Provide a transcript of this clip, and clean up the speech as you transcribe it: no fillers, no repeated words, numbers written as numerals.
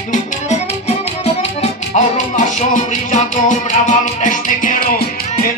Au Roma šo prinžardo, bravalo te šmekero.